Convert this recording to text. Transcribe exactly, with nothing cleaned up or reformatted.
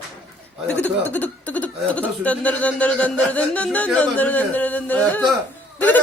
Dıgıdık dıgıdık dıgıdık dıgıdık döndürü döndürü döndürü döndürü döndürü döndürü döndürü döndürü. Ayakta.